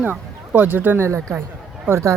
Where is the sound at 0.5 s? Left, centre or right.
Right.